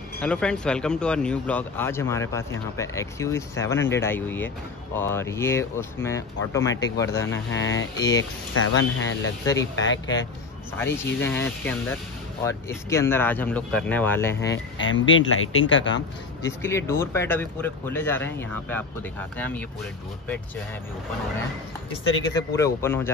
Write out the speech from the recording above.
Hello friends, welcome to our new blog. आज हमारे पास यहाँ पे XUV 700 आई हुई है और ये उसमें ऑटोमेटिक वर्जन है, AX7 है, लग्जरी पैक है, सारी चीज़ें हैं इसके अंदर। और इसके अंदर आज हम लोग करने वाले हैं एम्बिएंट लाइटिंग का काम, जिसके लिए डोर पैड अभी पूरे खोले जा रहे हैं। यहाँ पे आपको दिखाते हैं हम, ये पूरे डोर पैड जो है अभी ओपन हो रहे हैं, इस तरीके से पूरे ओपन हो जा।